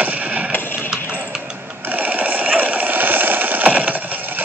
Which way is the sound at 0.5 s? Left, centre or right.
Left.